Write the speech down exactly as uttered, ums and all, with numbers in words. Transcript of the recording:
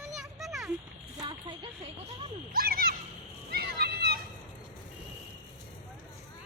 যা সাইকেল সেই কোথায় গেল?